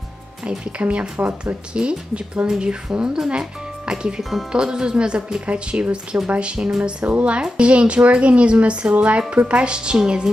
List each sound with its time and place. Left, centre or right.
0.5 s speech: right
4.2 s speech: centre
4.5 s speech: centre